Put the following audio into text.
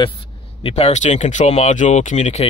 If the power steering control module communicates